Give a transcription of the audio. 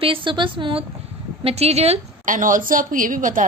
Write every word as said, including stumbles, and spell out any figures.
Super smooth material. And also आपको ये भी बता।